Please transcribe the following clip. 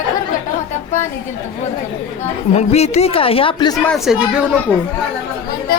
खरकट होत्या, पाणी गेलं वरचं. मग भीती का? ही आपलीच माणसं आहे, ती भिवू नको. मग.